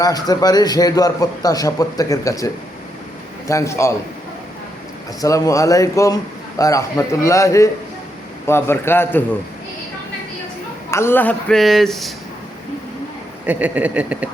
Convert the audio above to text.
আসতে পারি, সেই দোয়ার প্রত্যাশা প্রত্যেকের কাছে। Thanks all. আসসালামু আলাইকুম ওয়া রাহমাতুল্লাহি ওয়া বারাকাতুহু। আল্লাহ হাফেজ।